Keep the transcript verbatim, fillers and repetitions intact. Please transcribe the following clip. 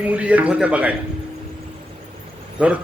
मुली येत होत्या बघायला. तर.